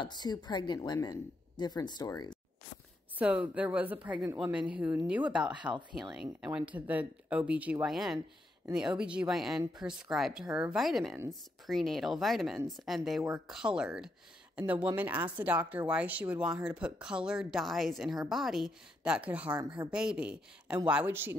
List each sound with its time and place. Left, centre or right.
0.0 s a woman's voice: centre
3.2 s speech: centre
19.5 s speech: centre
19.9 s speech: centre